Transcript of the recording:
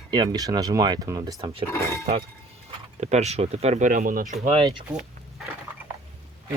Я більше нажимаю, то воно десь там черкає. Так. Тепер що? Тепер беремо нашу гаєчку.